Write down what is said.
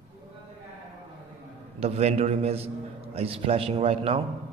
The vendor image is flashing right now.